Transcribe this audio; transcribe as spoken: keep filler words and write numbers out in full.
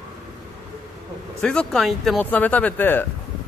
水族館行ってもつ鍋食べて。